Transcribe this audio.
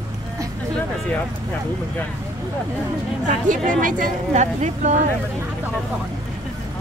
นั่นน่ะสิครับอยากรู้เหมือนกัน จัดทริปเลยไหมจ๊ะ จัดทริปเลย